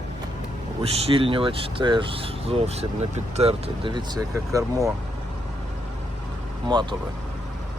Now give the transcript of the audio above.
Ущільнювач теж зовсім не підтертий. Дивіться, яке кермо матове.